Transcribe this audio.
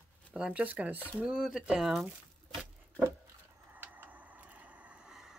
But I'm just going to smooth it down.